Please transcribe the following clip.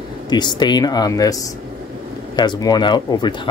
The stain on this has worn out over time.